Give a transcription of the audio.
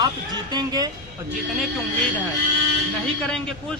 आप जीतेंगे और जीतने की उम्मीद है, नहीं करेंगे कुछ।